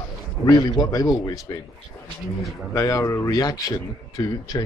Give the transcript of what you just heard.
Really what they've always been. They are a reaction to change.